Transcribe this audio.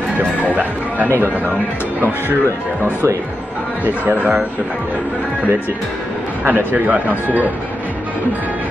这种口感，但那个可能更湿润一些，更碎一点。这茄子干就感觉特别紧，看着其实有点像酥肉。